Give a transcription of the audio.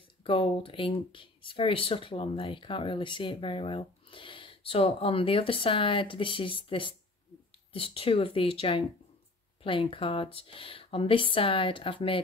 gold ink. It's very subtle on there, you can't really see it very well. So on the other side, this is this, there's two of these giant playing cards. On this side, I've made